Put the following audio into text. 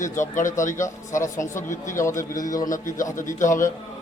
Job কার্ডের তালিকা সারা সংসদ ভিত্তিক আমাদের বিরোধী দলের নেতৃত্বে হাতে দিতে হবে।